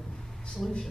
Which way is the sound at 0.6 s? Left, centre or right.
Centre.